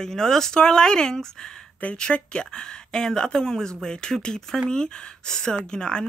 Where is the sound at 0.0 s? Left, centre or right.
Centre.